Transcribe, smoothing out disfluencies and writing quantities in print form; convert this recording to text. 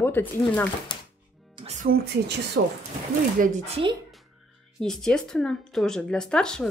Работать именно с функцией часов. Ну и для детей, естественно, тоже для старшего.